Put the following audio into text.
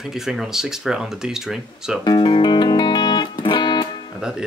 Pinky finger on the 6th fret on the D string, so, and that